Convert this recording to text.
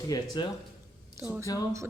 어떻게 했어요? 수평.